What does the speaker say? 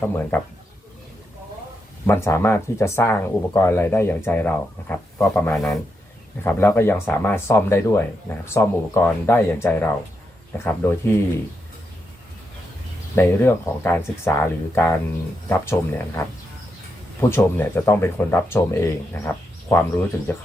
ก็เหมือนกับ มันสามารถที่จะสร้างอุปกรณ์อะไรได้อย่างใจเรานะครับ ก็ประมาณนั้นนะครับ แล้วก็ยังสามารถซ่อมได้ด้วยนะครับ ซ่อมอุปกรณ์ได้อย่างใจเรานะครับ โดยที่ ในเรื่องของการศึกษาหรือการรับชมเนี่ยนะครับ ผู้ชมเนี่ยจะต้องเป็นคนรับชมเองนะครับ ความรู้ถึงจะ